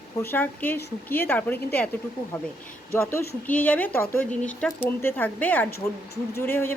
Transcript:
খোসাকে শুকিয়ে তারপরে কিন্তু এতটুকু হবে। যত শুকিয়ে যাবে তত জিনিসটা কমতে থাকবে আর ঝুরঝুরে হয়ে যাবে।